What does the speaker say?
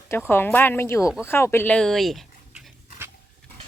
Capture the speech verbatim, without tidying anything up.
เจ้าของบ้านไม่อยู่ก็เข้าไปเลย